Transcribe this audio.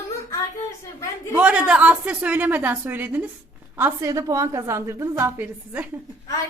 Arkadaşlar ben direkt Bu arada Asya söylemeden söylediniz. Asya'ya da puan kazandırdınız. Aferin size.